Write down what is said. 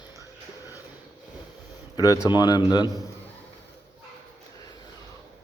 Üretimhanemden.